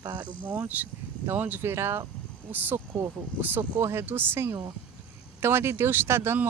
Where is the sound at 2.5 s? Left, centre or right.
Right.